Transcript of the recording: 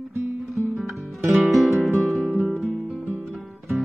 (no speech)